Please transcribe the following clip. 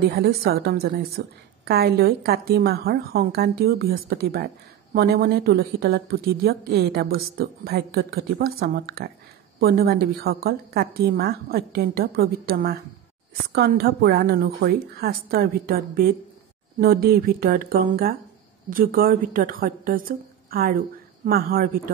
দিহালৈ স্বাগতম জনাইছোঁ। কাইলৈ কাতি মাহৰ সংক্ৰান্তিও বৃহস্পতিবাৰ। মনে মনে তুলসী তলত পুতি দিয়ক এই এটা বস্তু, ভাগ্যত ঘটিব চমৎকাৰ। বন্ধু বান্ধৱীসকল, কাতি মাহ অত্যন্ত পবিত্ৰ মাহ। স্কন্ধ পুৰাণ অনুসৰি শাস্ত্ৰৰ ভিতৰত বেদ, নদীৰ ভিতৰত গংগা, যুগৰ ভিতৰত সত্যযুগ আৰু মাহৰ ভিতৰত।